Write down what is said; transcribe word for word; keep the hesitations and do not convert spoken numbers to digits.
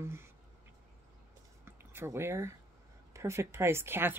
For where? Perfect price, Catherine.